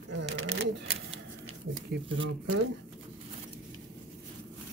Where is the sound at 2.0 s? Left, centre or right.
Right.